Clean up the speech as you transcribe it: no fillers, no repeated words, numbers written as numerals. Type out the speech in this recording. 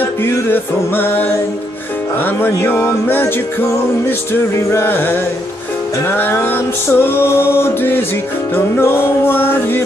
Beautiful mind. I'm on your magical mystery ride, and I'm so dizzy, don't know what hit.